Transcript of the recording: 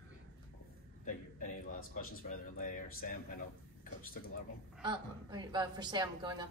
Thank you. Any last questions for either Lay or Sam? I know Coach took a lot of them. For Sam, going up.